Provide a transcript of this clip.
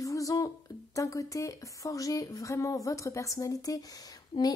Vous ont d'un côté forgé vraiment votre personnalité, mais